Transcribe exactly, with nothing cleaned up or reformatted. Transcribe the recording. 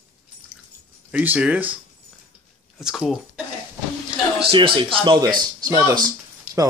Are you serious? That's cool. No, I don't like Seriously, smell this. Smell this. Smell.